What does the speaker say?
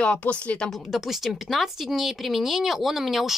После, там, допустим, 15 дней применения он у меня ушел.